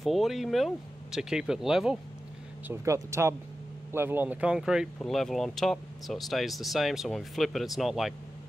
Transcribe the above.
40 mil to keep it level. So we've got the tub level on the concrete, put a level on top so it stays the same, so when we flip it, it's not like